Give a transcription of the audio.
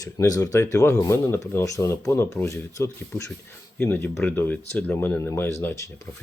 Не звертайте уваги, у мене налаштовано по напрузі, відсотки пишуть іноді бредові. Це для мене не має значення.